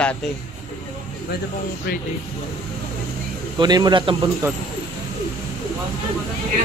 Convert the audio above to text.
Ate. Pwede pong free taste. Kunin mo lahat ng buntot.